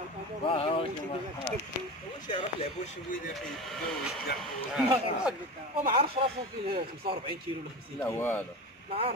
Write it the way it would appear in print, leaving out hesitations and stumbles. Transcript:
هو تيعرف لعبوا شي وين يدو. وما عرفش راسو فيه 45 كيلو ولا 50 كيلو. لا والو. ما عارف.